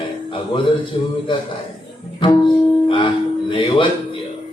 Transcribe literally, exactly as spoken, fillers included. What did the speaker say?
अगोदरची भूमिका काय? हा, नैवेद्य.